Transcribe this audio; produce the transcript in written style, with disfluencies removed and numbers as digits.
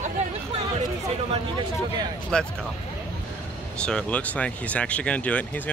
Let's go. So it looks like he's actually going to do it. He's going